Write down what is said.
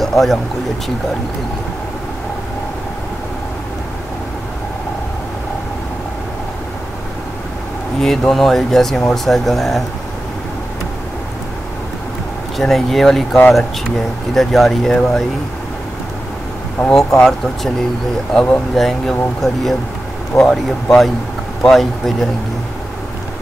आज हम कोई अच्छी गाड़ी देंगे। ये दोनों एक जैसी मोटरसाइकिल हैं। चलें ये वाली कार अच्छी है। किधर जा रही है भाई? हम वो कार तो चली गई, अब हम जाएंगे, वो खड़ी है, वो आ रही है बाइक, बाइक पे जाएंगे।